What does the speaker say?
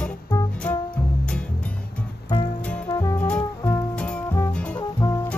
(no speech)